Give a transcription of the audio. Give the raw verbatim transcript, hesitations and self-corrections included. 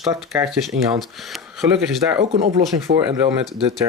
Startkaartjes in je hand. Gelukkig is daar ook een oplossing voor en wel met de